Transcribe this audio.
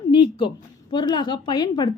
நீக்கும் பொருளாக பயன்படுத்த.